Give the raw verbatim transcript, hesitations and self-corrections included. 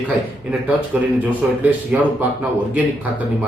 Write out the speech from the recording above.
દેખાય એને ટચ કરીને જોશો એટલે શિયાળુ પાકના ઓર્ગેનિક ખાતરની.